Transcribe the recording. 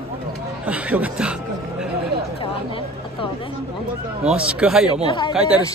あ、よかった。今日はね、あとはね、もう祝杯よ、もう書いてあるし。